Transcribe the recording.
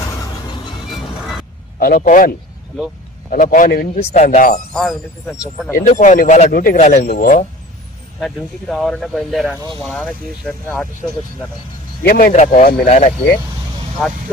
Hello Pawan. Hello. Hello Pawan, వినిపిస్తాందా? వినిపిస్తాను, చెప్పండి. ఎందుకు పవన్ ఇవాళ డ్యూటీకి రాలేదు నువ్వు? నా డ్యూటీకి రావాలనే బయలుదేరాను. మా నాన్నకి సడన్గా హార్ట్ స్ట్రోక్ వచ్చిందన్న. ఏమైందిరా పవన్ మీ నాన్నకి? హార్ట్.